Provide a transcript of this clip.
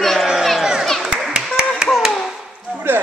Who dat?